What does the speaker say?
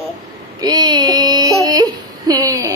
কি?